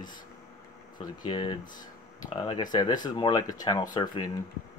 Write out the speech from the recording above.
For the kids. Like I said, this is more like a channel surfing.